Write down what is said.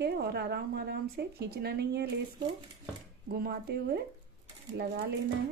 और आराम आराम से खींचना नहीं है, लेस को घुमाते हुए लगा लेना है।